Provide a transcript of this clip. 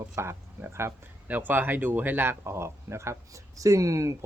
ปักนะครับ แล้วก็ให้ดูให้รากออกนะครับ ซึ่ง